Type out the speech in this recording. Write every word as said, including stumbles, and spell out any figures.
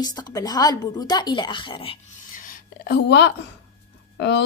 يستقبلها البرودة إلى آخره. هو.